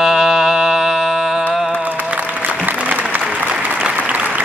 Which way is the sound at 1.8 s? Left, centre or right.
Right.